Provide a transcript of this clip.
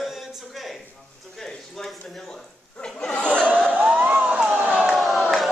It's okay. It's okay. She likes vanilla.